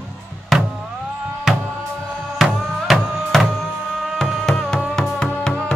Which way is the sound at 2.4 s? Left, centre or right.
Centre.